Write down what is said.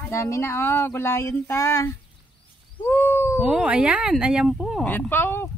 Dami na oh, gulayon ta. Oh, ayan. Ayan po. Ayan pa oh.